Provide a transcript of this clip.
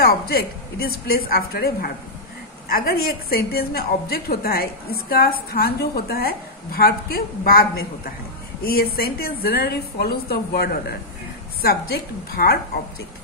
Object, it is placed after a verb. अगर ये sentence में ऑब्जेक्ट होता है, इसका स्थान जो होता है वर्ब के बाद में होता है। ये sentence generally follows the word order, subject, verb, object.